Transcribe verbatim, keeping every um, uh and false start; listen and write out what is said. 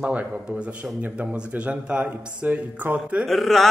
Małego. Były zawsze u mnie w domu zwierzęta i psy, i koty.